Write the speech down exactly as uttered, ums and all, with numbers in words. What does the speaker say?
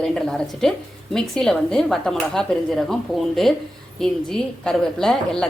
கிரைண்டரில் அரைச்சிட்டு மிக்சியில் வந்து வத்த மிளகா, பெருஞ்சீரகம், பூண்டு, இஞ்சி, கருவேப்பிலை எல்லாம்.